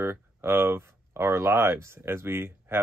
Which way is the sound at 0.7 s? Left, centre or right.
Right.